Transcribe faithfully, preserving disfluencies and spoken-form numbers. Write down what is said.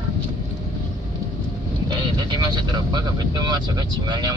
Eh, jadi masuk Dropbox, habis itu masuk ke Gmailnya.